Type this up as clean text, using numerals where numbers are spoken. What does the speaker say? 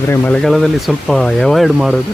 ಅಂದರೆ ಮಳೆಗಾಲದಲ್ಲಿ ಸ್ವಲ್ಪ ಅವಾಯ್ಡ್ ಮಾಡೋದು.